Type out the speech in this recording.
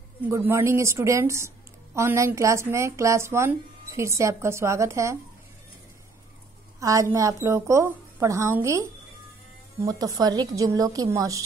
Good morning students, online class में class 1 फिर से आपका स्वागत है। आज मैं आप लोगों को पढ़ाऊंगी मुतफर्रिक जुमलों की मश्क।